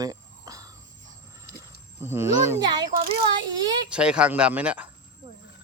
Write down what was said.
นี่ อื้อหือ รุ่นใหญ่กว่าพี่วาอีก ใช่คางดำไหมเนี่ย